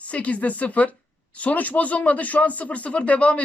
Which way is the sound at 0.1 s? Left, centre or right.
Left.